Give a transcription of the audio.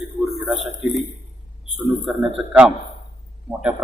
वर निराशा केली. फसवणूक करण्याचं काम मोठ्या.